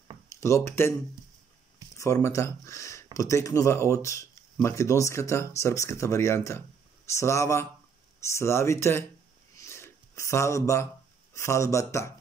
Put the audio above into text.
Роптен, формата, потекнува од македонската, српската варијанта. Слава, славите, фалба, фалбата.